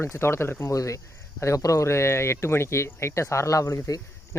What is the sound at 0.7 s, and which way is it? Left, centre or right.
Speech, left.